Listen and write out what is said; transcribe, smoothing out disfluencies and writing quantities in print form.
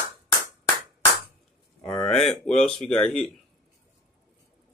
All right, what else we got here?